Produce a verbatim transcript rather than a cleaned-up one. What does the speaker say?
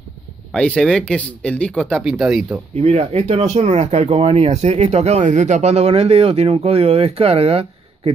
Ahí se ve que es, el disco está pintadito. Y mira, esto no son unas calcomanías, ¿eh? Esto acá donde estoy tapando con el dedo tiene un código de descarga. Que